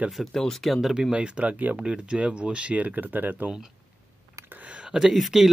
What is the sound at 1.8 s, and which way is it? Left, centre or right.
Speech, right.